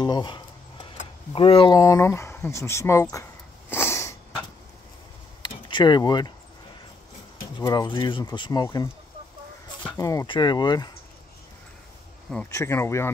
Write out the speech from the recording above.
A little grill on them and some smoke. Cherrywood is what I was using for smoking. Oh, cherry wood. Oh, chicken over yonder.